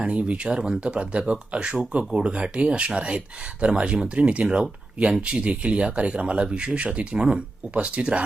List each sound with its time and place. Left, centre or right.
0.0 s speech: right